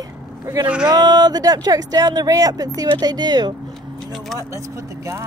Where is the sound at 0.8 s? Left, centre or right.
Right.